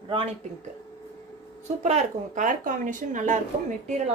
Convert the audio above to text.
ராணி pink சூப்பராக இருக்கும். Colour combination நல்லாயிருக்கும். மெட்டீரியல்.